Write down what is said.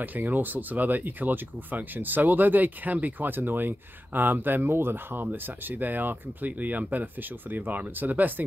And all sorts of other ecological functions. So although they can be quite annoying, they're more than harmless actually. They are completely beneficial for the environment. So the best thing